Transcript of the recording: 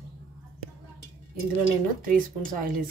ఇందులో నేను 3 spoons oil.